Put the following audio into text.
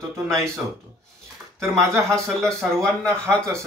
तो नाहीसा होतो. तर माझा हा सल्ला सर्वांना हाच असेल.